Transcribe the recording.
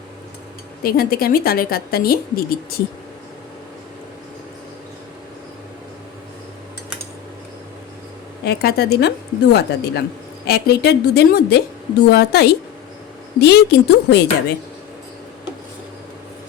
তো এখান থেকে আমি তালের কাতটা নিয়ে দিয়ে দিচ্ছি। এক হাতা দিলাম, দু হাতা দিলাম। 1 লিটার দুধের মধ্যে দু হাতাই দিয়েই কিন্তু হয়ে যাবে।